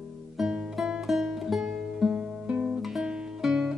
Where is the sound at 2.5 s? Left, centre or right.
Right.